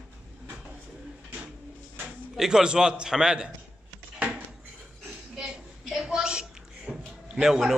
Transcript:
Equals what حمادة؟ Equal. No.